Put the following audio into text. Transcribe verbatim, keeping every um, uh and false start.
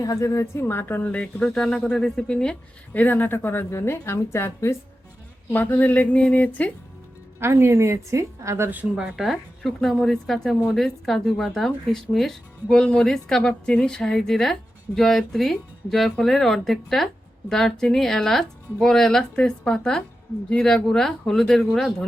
হাজির হয়েছি mutton leg roast রান্না করার রেসিপি নিয়ে। এই রান্নাটা করার জন্য আমি চার পিস মাটনের লেগ নিয়ে নিয়েছি, আর নিয়ে নিয়েছি আদা রসুন বাটা, শুকনা মরিচ, কাঁচা মরিচ, কাজু বাদাম, কিশমিশ, গোলমরিচ, কাবাব চিনি, শাহি জিরা, জয়ত্রী, জয়ফলের অর্ধেকটা, দারচিনি, এলাচ, বড় এলাচ, তেজপাতা, জিরা গুঁড়া, হলুদের গুঁড়া, ধনিয়া।